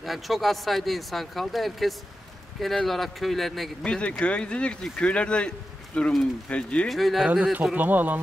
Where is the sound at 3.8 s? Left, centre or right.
Centre.